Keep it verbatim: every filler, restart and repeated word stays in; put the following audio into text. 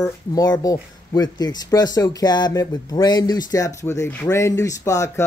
Marble with the espresso cabinet, with brand new steps, with a brand new spa cover.